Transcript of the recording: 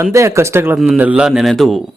ತಂದೆಯ ಕಷ್ಟಗಳನ್ನೆಲ್ಲ ನೆನೆದು.